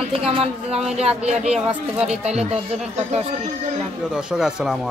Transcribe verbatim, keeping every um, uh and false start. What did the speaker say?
থেকে আমার জামাইরে আগলে আড়িয়ে বাঁচতে পারি, তাহলে দশজনের কথা প্রিয় দর্শক, আসসালামু।